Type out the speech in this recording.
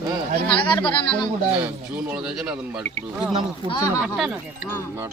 ಮಳೆಗಾಲ ಬರೋಣ. ಜೂನ್ ಒಳಗಾಗಿ ಅದನ್ನ ಮಾಡಿ ಕೊಡು. ಇದು ನಮ್ಗೆ ಪೂರ್ತಿ.